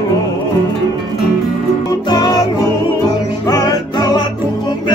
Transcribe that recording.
Talu, kae tala tuku.